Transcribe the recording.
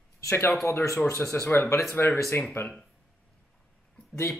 Check out other sources as well, but it's very simple. Deep